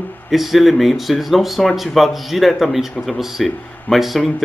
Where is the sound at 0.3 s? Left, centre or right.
Centre.